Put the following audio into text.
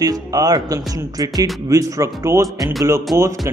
Are concentrated with fructose and glucose.